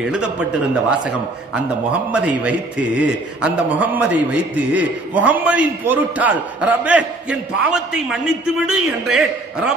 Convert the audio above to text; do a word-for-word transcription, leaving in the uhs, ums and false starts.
எழுதப்பட்டிருந்த வாசகம், அந்த முகம்மதை வைத்து அந்த முகம்மதை வைத்து முகம்மதின் பொருட்டால் ரப்பே என் பாவத்தை மன்னித்து விடு என்றே.